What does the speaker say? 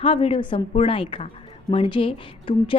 हा व्हिडिओ संपूर्ण ऐका, म्हणजे तुमच्या.